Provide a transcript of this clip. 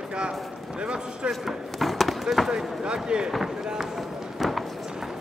Lewa przy szczęce. Ze szczęki, tak jest.